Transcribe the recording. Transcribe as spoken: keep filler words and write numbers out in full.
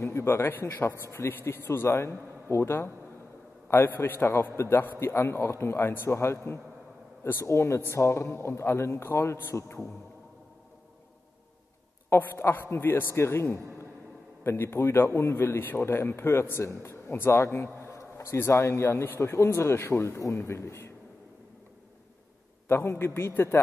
Gegenüber rechenschaftspflichtig zu sein oder, eifrig darauf bedacht, die Anordnung einzuhalten, es ohne Zorn und allen Groll zu tun. Oft achten wir es gering, wenn die Brüder unwillig oder empört sind und sagen, sie seien ja nicht durch unsere Schuld unwillig. Darum gebietet der